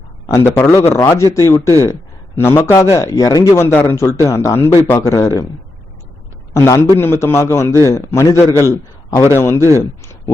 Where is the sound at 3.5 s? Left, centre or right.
Left.